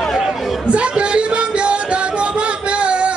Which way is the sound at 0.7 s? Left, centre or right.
Right.